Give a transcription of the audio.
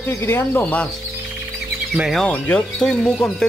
Estoy criando más. Mejor, yo estoy muy contento.